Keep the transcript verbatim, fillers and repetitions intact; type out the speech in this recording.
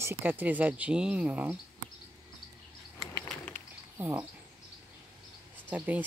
Cicatrizadinho, ó. Ó. Está bem.